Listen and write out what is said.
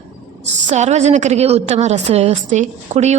ಸಾರ್ವಜನಿಕರಿಗೆ ಉತ್ತಮ ರಸ್ತೆ ವ್ಯವಸ್ಥೆ, ಕುಡಿಯುವ.